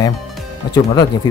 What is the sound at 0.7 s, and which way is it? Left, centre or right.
Speech, centre.